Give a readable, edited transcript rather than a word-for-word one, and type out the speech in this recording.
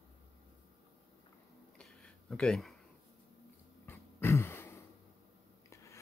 Okay.